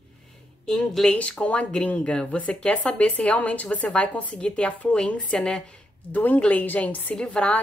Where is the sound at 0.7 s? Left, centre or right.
Centre.